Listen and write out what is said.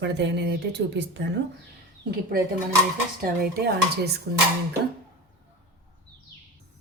పడతాయి అనేది అయితే చూపిస్తాను. ఇంక ఇప్పుడైతే మనమైతే స్టవ్ అయితే ఆన్ చేసుకుందాం. ఇంకా.